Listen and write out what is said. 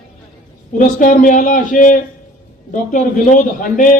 पुरस्कार मिळाला असे डॉक्टर विनोद हांडे.